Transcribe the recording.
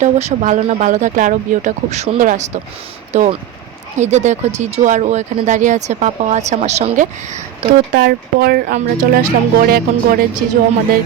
অবশ্য ভালো না, ভালো থাকলে আরও ভিউটা খুব সুন্দর আসতো। তো এই যে দেখো জিজু আর ও এখানে দাঁড়িয়ে আছে, পাপাও আছে আমার সঙ্গে। তো তারপর আমরা চলে আসলাম গড়ে। এখন গড়ের জিজু আমাদের।